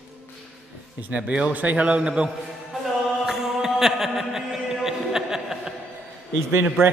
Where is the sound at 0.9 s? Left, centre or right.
Right.